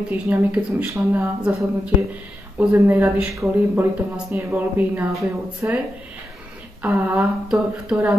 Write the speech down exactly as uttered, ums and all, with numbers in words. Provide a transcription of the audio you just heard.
Týždňami, keď som išla na zasadnutie územnej rady školy, boli to vlastne voľby na vé ú cé a to, v to ráno.